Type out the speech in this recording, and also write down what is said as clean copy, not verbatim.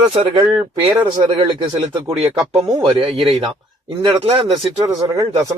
சிற்றரசர்கள் பேரரசர்களுக்கு செலுத்தக்கூடிய கப்பமும் இறைதான். இந்த இடத்துல அந்த சிற்றரசர்கள்